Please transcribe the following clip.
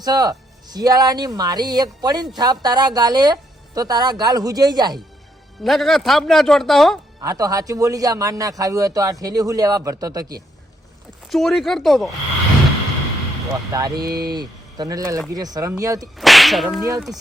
શિયાળાની મારી એક પડી ને થાપ તારા ગાલે તો તારા ગાલ હુજાઈ જાય. ના કાકા, થાપ ના ચોડતા હો. આ તો સાચું બોલી જા, માન ના ખાવી હોય તો આ ઠેલી હું લેવા ભરતો તો કે? ચોરી કરતો હતો. ઓહ તારી, તને એટલે લગી રે શરમ નહીં આવતી? શરમ નહીં આવતી?